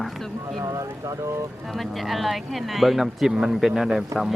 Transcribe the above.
ผสมกินว่ามันจะอร่อยแค่ไหน เบิ่งน้ำจิ้มมันเป็นแนวใดสาว